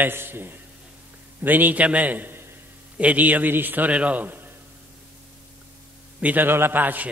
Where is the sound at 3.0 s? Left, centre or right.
Right.